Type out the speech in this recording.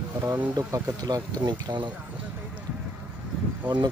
ரெண்டு பக்கத்தில் நிற்கிறானோ. ஒன்று.